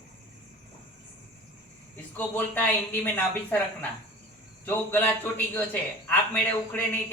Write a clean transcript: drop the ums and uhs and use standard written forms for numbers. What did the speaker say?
इसको બોલતા है हिंदी में નાભી સરકના. જો ગલા ચોટી ગયો છે, આપમેળે ઉખડે નહીં.